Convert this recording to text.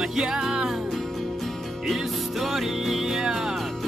Моя история.